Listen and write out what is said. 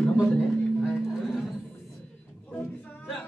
頑張ってね。はい。じゃあ。